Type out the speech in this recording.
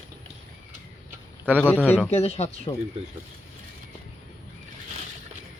তাহলে কত হলো? 3 কেজি 700। 3 কেজি 700।